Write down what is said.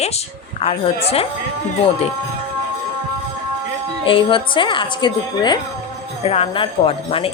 আর হচ্ছে বোঁদে। এই হচ্ছে আজকে দুপুরের রান্নার পদ, মানে।